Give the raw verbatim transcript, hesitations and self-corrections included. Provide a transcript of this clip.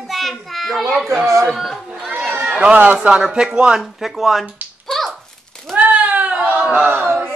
You're welcome. Go, Alessandra. Pick one. Pick one. Pull. Whoa! Uh,